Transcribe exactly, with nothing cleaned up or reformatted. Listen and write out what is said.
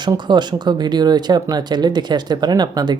অসংখ্য অসংখ্য ভিডিও রয়েছে, আপনারা চাইলে দেখে আসতে পারেন। আপনাদের।